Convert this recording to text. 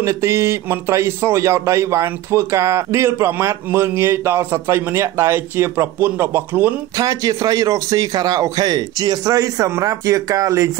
នាទីមន្ត្រីសុរិយោដីបានធ្វើការដៀលប្រមាថមើលងាយដល់ស្ត្រីម្នាក់ដែលជាប្រពន្ធរបស់ខ្លួនថាជាស្រីរកស៊ីខារ៉ាអូខេជាស្រីសម្រាប់ជាការលេង។